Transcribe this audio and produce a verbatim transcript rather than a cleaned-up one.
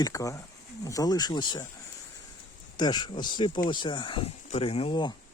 Кілька залишилося, теж осипалося, перегнило.